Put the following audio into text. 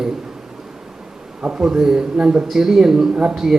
அப்போது நண்பர் செழியன் ஆற்றிய